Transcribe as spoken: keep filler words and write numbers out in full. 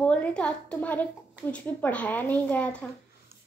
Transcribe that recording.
बोल रही था आज तुम्हारे कुछ भी पढ़ाया नहीं गया था।